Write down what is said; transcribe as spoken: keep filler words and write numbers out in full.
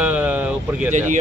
ऊपर गेर।